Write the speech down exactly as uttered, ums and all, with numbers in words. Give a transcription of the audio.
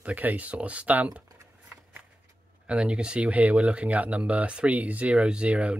The case sort of stamp. And then you can see here we're looking at number three zero zero.